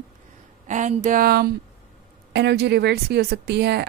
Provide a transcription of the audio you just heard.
And energy reverse भी हो सकती है।